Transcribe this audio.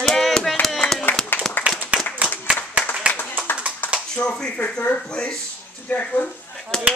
Yay, Brendan! Trophy for third place to Declan.